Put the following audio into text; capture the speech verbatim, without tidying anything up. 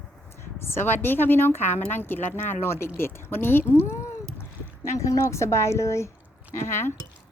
สวัสดีค่ะพี่น้องขามานั่งกินราดหน้ารอเด็กๆ วันนี้อืม นั่งข้างนอกสบายเลยนะคะ